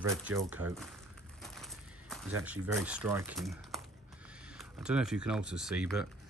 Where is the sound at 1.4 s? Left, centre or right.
Centre.